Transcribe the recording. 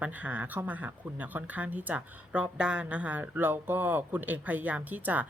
ปัญหาเข้ามาหาคุณเนี่ยค่อนข้างที่จะรอบด้านนะคะแล้วก็คุณเองพยายามที่จะ